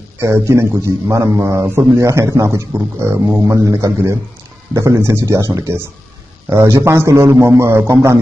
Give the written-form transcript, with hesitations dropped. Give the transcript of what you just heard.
Kii nañ ko ci, maanaam formule yi nga xam ne def naa ko ci pour mu mën leen a calculer, defal leen seen situation de caisse. Je pense que loolu moom comprendre.